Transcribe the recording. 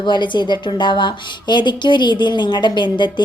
പോലെ ചെയ്തിട്ടുണ്ടാവാം. ഏതൊക്കെയോ രീതിയിൽ നിങ്ങളുടെ ബന്ധത്തിന്.